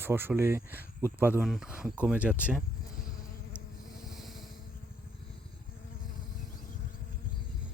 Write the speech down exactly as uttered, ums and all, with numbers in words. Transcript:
ফসলে উৎপাদন কমে যাচ্ছে।